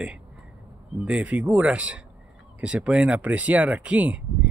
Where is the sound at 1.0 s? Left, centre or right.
Centre.